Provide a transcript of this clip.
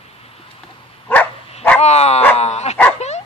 Ah!